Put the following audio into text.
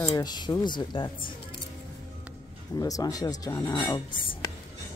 Your shoes with that. I just want to just join her Uggs.